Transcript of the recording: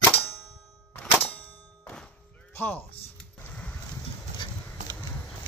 Pause.